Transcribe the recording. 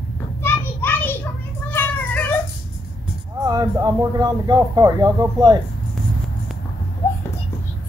Daddy, Daddy, can we play on the roof? I'm working on the golf cart. Y'all go play.